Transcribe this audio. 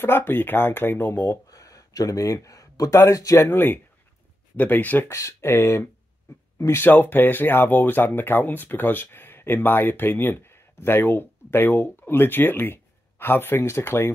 For that, but you can't claim no more. Do you know what I mean? But that is generally the basics. Myself personally, I've always had an accountant because, in my opinion, they all legitly have things to claim.